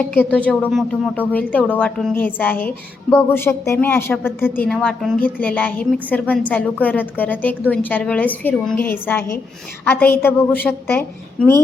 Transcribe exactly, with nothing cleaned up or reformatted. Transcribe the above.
शक्यतो जेवढं मोठं मोठं होईल तेवढं वाटून घ्यायचं आहे. बघू शकते मी अशा पद्धतीनं वाटून घेतलेलं आहे. मिक्सर बंद चालू करत करत एक दोन चार वेळेस फिरवून घ्यायचं आहे. आता इथं बघू शकताय मी.